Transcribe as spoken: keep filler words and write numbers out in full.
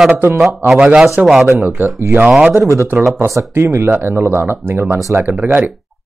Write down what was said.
നടത്തുന്ന അവകാശവാദങ്ങൾക്ക് യാതൊരു വിധത്തിലുള്ള പ്രസക്തിയുമില്ല എന്നുള്ളതാണ് നിങ്ങൾ മനസ്സിലാക്കേണ്ട ഒരു കാര്യം.